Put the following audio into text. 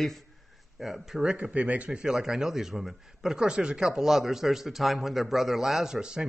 Pericope makes me feel like I know these women. But of course, there's a couple others. There's the time when their brother Lazarus, same